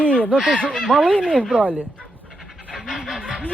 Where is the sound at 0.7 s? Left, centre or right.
Centre.